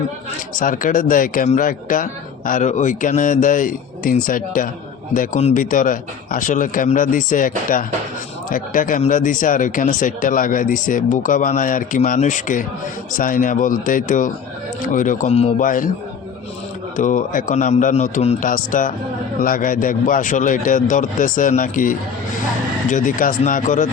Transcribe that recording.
সার্কিটে দেয় ক্যামেরা একটা, আর ওইখানে দেয় তিন চারটা। দেখুন ভিতরে আসলে ক্যামেরা দিছে একটা, একটা ক্যামেরা দিছে আর ওইখানে চারটা লাগাই দিছে। বোকা বানায় আর কি মানুষকে। চাইনা বলতেই তো ওই রকম মোবাইল। তো এখন আমরা নতুন টাচটা লাগাই দেখবো আসলে এটা ধরতেছে নাকি, যদি কাজ না করে।